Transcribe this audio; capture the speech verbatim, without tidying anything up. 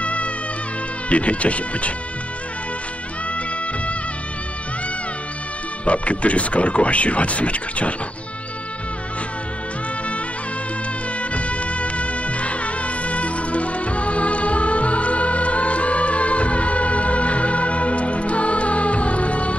ये नहीं चाहिए मुझे। आपके तिरस्कार को आशीर्वाद समझकर जा रहा हूं।